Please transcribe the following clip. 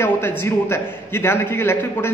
होता है, जीरो होता है। ये ध्यान रखिएगा, इलेक्ट्रिक पोटेंशियल।